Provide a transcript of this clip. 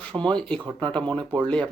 সময় এই ঘটনাটা মনে পড়লেই।